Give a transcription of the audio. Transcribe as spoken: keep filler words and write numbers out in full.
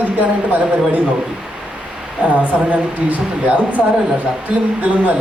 ഇരിക്കാനായിട്ട് പല പരിപാടിയും നോക്കി. ആ, സാറേ, ഞാൻ ടീഷർട്ടില്ലേ? അതൊന്നും സാരമില്ല, ഷർട്ടിലും ഇതിലൊന്നും അല്ല.